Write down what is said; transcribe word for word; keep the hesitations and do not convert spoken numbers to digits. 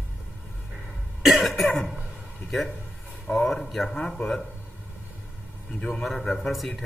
ठीक है। और यहाँ पर जो हमारा रेफर सीट है।